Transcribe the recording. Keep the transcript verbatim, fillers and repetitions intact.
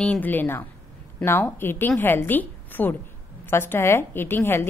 नींद लेना। Now eating healthy food. First है ईटिंग हेल्दी।